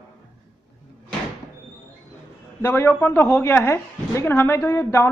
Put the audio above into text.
देखो ये ओपन तो हो गया है, लेकिन हमें जो ये डाउनलोड।